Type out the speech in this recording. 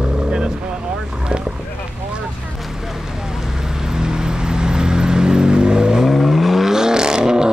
Ja, dat is gewoon ours.